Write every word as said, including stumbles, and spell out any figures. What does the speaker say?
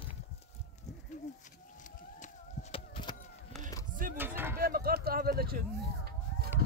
زبو زبو بيه مقارطة هذا اللي.